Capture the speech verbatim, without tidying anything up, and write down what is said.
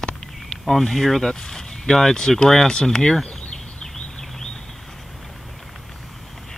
on here that guides the grass in here.